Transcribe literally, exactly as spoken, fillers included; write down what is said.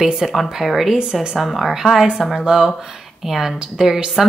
base it on priority. So some are high, some are low, and there's some